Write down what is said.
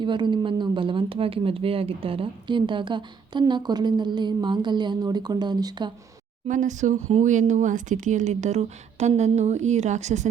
ಇವರು ನಿಮ್ಮನ್ನು ಬಲವಂತವಾಗಿ ಮದುವೆಯಾಗಿದ್ದಾರಾ ಎಂದಾಗ ತನ್ನ ಕೊರಳಿನಲ್ಲಿ ಮಾಂಗಲ್ಯ ನೋಡಿಕೊಂಡ ಅನುಷ್ಕಾ ಮನಸ್ಸು ಹೂ ಎನ್ನುವ ಸ್ಥಿತಿಯಲ್ಲಿದ್ದರೂ ತನ್ನನ್ನು ಈ ರಾಕ್ಷಸ.